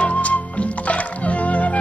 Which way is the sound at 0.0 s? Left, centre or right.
Left.